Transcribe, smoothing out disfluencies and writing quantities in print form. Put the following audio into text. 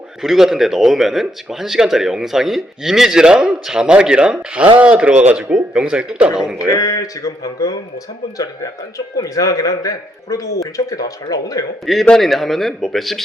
브류 같은 데 넣으면은 지금 1시간짜리 영상이 이미지랑 자막이랑 다 들어가가지고 영상이 뚝딱 나오는 거예요. 이렇게 지금 방금 뭐 3분짜리인데 약간 조금 이상하긴 한데 그래도 괜찮게 잘 나오네요. 일반인이 하면은 뭐 몇십